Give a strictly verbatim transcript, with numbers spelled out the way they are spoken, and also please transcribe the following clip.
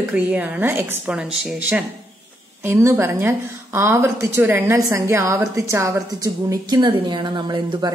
ക്രിയയാണ് എക്സ്പോണൻഷിയേഷൻ എന്ന് പറഞ്ഞാൽ ആവർത്തിച്ച് ഒരു എണ്ണൽ സംഖ്യ ആവർത്തിച്ച് ആവർത്തിച്ച് ഗുണിക്കുന്നതിനെയാണ് നമ്മൾ എന്ത് പറയുന്നത്?